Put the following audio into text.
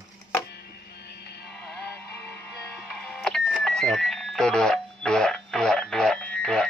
1 2 2 2 2 2.